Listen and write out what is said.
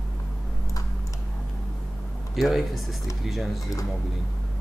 إيه رأيك في ال cystic lesions اللي موجودين؟